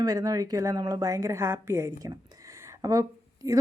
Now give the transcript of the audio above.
വരുന്ന വഴിക്കുമെല്ലാം നമ്മൾ ഭയങ്കര ഹാപ്പി ആയിരിക്കണം. അപ്പോൾ ഇത്.